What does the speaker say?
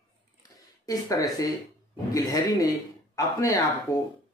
इस तरह से गिलहरी ने अपने आप को।